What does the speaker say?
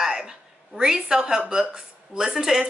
Read self-help books, listen to